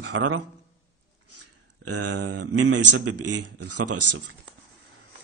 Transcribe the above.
الحرارة، مما يسبب إيه؟ الخطأ الصفري.